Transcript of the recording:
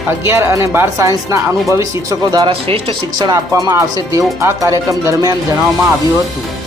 11 અને 12 સાયન્સના અનુભવી શિક્ષકો દ્વારા શ્રેષ્ઠ શિક્ષણ આપવામાં આવશે તેવું આ કાર્યક્રમ દરમિયાન જણાવવામાં આવ્યું હતું.